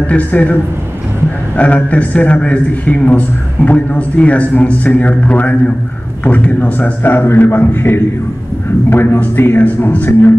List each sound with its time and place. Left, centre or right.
0.0 s a man's voice: left
1.6 s a man's voice: left
9.6 s a man's voice: left